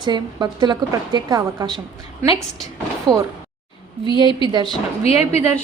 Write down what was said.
భక్తులకు ప్రత్యేక అవకాశం. నెక్స్ట్ 4, VIP దర్శనం. విఐపి దర్శనం.